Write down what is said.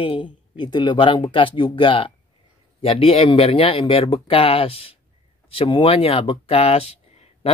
Gitu loh, barang bekas juga. Jadi embernya ember bekas. Semuanya bekas.